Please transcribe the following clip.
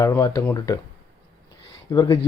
ആൾമാറ്റം കൊണ്ടിട്ട് ഇവർക്ക്.